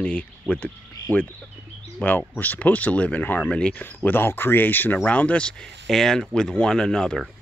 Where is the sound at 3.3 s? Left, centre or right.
Centre.